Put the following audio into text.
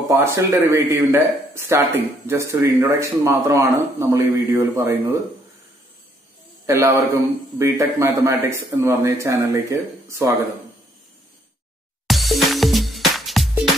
Partial ഡെറിവേറ്റീവിന്റെ starting just ഒരു introduction മാത്രമാണ് നമ്മൾ ഈ വീഡിയോയിൽ പറയുന്നത്. എല്ലാവർക്കും ബിടെക് മാത്തമാറ്റിക്സ് എന്ന് പറഞ്ഞ ചാനലിലേക്ക് സ്വാഗതം.